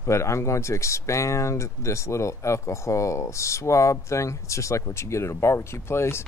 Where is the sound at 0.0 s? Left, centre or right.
Left.